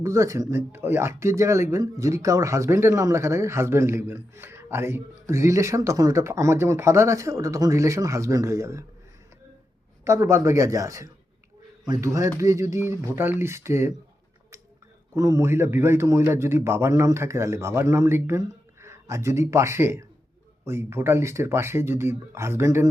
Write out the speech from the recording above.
বুঝতে পারছেন? মানে ওই আত্মীয়ের জায়গায় লিখবেন। যদি কারোর হাজব্যান্ডের নাম লেখা থাকে, হাজব্যান্ড লিখবেন। আর এই রিলেশন তখন ওটা আমার যেমন ফাদার আছে, ওটা তখন রিলেশন হাজব্যান্ড হয়ে যাবে। তারপর বাদ বাকি আর যা আছে। মানে 2002-এ যদি ভোটার লিস্টে কোনো মহিলা, বিবাহিত মহিলার যদি বাবার নাম থাকে, তাহলে বাবার নাম লিখবেন। আর যদি পাশে ওই ভোটার লিস্টের পাশে যদি হাজব্যান্ডের।